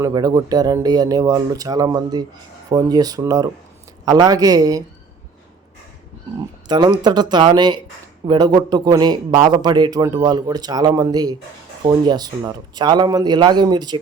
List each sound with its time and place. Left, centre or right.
0.0 s speech: centre
6.7 s speech: centre